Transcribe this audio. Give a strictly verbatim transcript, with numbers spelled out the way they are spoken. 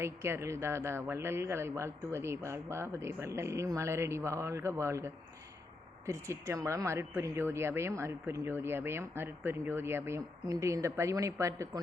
அருள் தாதா வள்ளல்கழல் வாழ்த்துவதே வாழ்வாவதே வள்ளல் மலரடி வாழ்க வாழ்க. திருச்சிற்றம்பலம். அருட்பெருஞ்சோதி அபயம், அருட்பெருஞ்சோதி அபயம், அருட்பெருஞ்சோதி அபயம். இன்று இந்த பதிவினை பார்த்து கொண்டு.